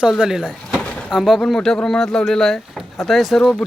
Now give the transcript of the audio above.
चालू झालेला आहे. आंबा पण मोठ्या प्रमाणात लावलेला आहे. आता हे सर्व.